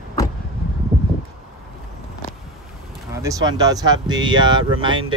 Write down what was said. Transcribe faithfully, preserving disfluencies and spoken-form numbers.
Uh, this one does have the uh, remain